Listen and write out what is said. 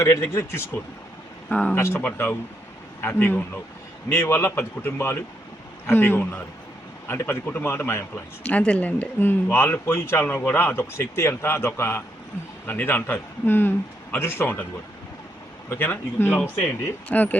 Rate దగ్గర తీసుకోవద్దు. కష్టపడ్డావు, హ్యాపీగా ఉన్నావు, నీ వల్ల 10 కుటుంబాలు హ్యాపీగా ఉన్నారు. అంటే 10 కుటుంబాలు అంటే మా ఎంప్లాయీస్. అదేలేండి. వాళ్ళు పోషించాలన్నా కూడా అదొక శక్తి అంట, అదొక దాన్ని ఏదో అంటారు, అదృష్టం ఉంటుంది కూడా. ఓకేనా? ఇలా వస్తాయండి. ఓకే.